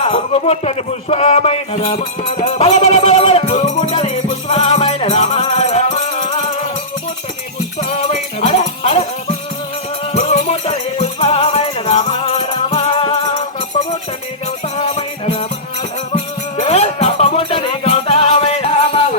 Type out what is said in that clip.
పురుగు ముట్టని పుష్పమైన రామ రామ. బల బల బల బల పురుగు ముట్టని పుష్పమైన రామ రామ. పురుగు ముట్టని పుష్పమైన అరే అరే పురుగు ముట్టని పుష్పమైన రామ రామ. కప్ప ముట్టని గౌతమైన రామ రామ. కప్ప ముట్టని గౌతమైన రామ.